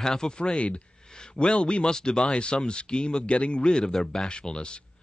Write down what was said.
Half afraid. Well, we must devise some scheme of getting rid of their bashfulness.